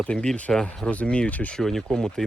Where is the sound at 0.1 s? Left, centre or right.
Left.